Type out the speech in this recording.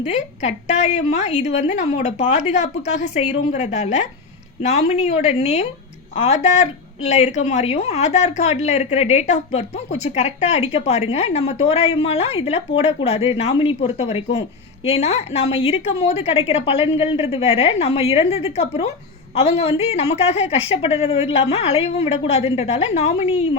கட்டாயமாக இது வந்து நம்மளோட பாதுகாப்புக்காக செய்கிறோங்கிறதால நாமினியோட நேம் ஆதாரில் இருக்க மாதிரியும் ஆதார் கார்டில் இருக்கிற டேட் ஆஃப் பர்த்தும் கொஞ்சம் கரெக்டாக அடிக்க பாருங்கள். நம்ம தோராயமாலாம் இதில் போடக்கூடாது நாமினி பொறுத்த வரைக்கும். ஏன்னா நம்ம இருக்கும் போது கிடைக்கிற பலன்கள்ன்றது வேறு, நம்ம இறந்ததுக்கப்புறம் அவங்க வந்து நமக்காக கஷ்டப்படுறது இல்லாமல் அலையவும் விடக்கூடாதுன்றதால நாமினி.